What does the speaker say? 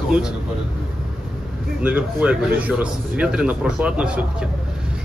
Наверху, я говорю еще раз, ветрено, прохладно все-таки.